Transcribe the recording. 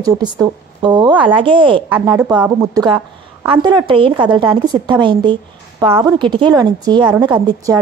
చూపిస్తూ. ఓ అలాగే అన్నాడు బాబు ముద్దుగా. అంతలో ట్రైన్ కదలటానికి సిద్ధమైంది. బాబును కిటికీలో నుంచి అరుణకు అందించాడు.